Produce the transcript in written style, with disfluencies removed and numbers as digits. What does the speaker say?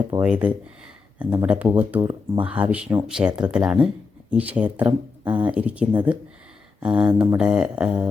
പോയത് നമ്മുടെ പൂവത്തൂർ മഹാവിഷ്ണു ക്ഷേത്രത്തിലാണ്. ഈ ക്ഷേത്രം ഇരിക്കുന്നത് നമ്മുടെ